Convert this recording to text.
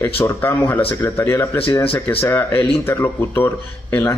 Exhortamos a la Secretaría de la Presidencia que sea el interlocutor en las